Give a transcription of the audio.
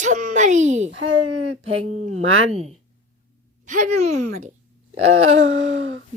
1000마리. 800만. 800만 마리. 아.